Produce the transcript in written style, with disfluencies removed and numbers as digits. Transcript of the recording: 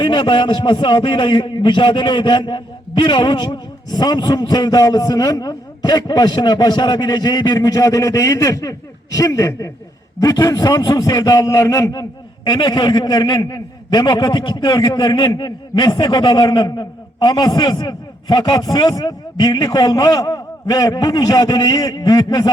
Marina Dayanışması adıyla mücadele eden bir avuç Samsun sevdalısının tek başına başarabileceği bir mücadele değildir. Şimdi bütün Samsun sevdalılarının, emek örgütlerinin, demokratik kitle örgütlerinin, meslek odalarının amasız, fakatsız birlik olma ve bu mücadeleyi büyütme.